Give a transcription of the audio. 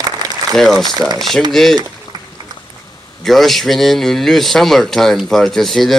Teos'ta. Şimdi Gershwin'in ünlü Summertime parçasıyla.